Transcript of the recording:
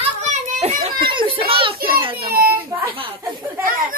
Üstüme atıyor her zaman. Üstüme atıyor.